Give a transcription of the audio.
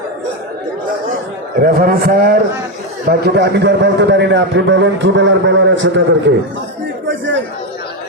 Referee sir, বাকিটা আমি তো আর বলতে পারি না, আপনি বলেন কি বলার বলার আছে তাদেরকে।